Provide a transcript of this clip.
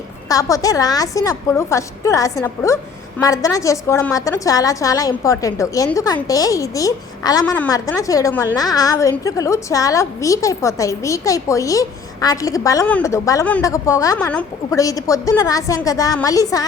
కాకపోతే రాసినప్పుడు, ఫస్ట్ రాసినప్పుడు మర్దన చేసుకోవడం మాత్రం చాలా చాలా ఇంపార్టెంట్. ఎందుకంటే ఇది అలా మనం మర్దన చేయడం వలన ఆ వెంట్రుకలు చాలా వీక్ అయిపోతాయి. వీక్ అయిపోయి వాటికి బలం ఉండదు. బలం ఉండకపోగా మనం ఇప్పుడు ఇది పొద్దున్న రాసాం కదా, మళ్ళీ.